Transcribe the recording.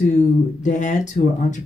To dad to an entrepreneur.